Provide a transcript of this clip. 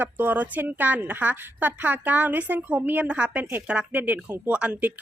กับตัวรถเช่นกันนะคะ ตัดผ่ากลางด้วยเส้นโครเมียมนะคะ เป็นเอกลักษณ์เด่นๆของตัวอัลติส